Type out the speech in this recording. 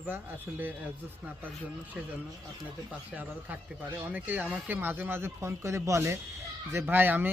বা আসলে জ্যোৎস্না আপার জন্য, সেজন্য আপনাদের পাশে আবারও থাকতে পারে। অনেকেই আমাকে মাঝে মাঝে ফোন করে বলে যে ভাই আমি।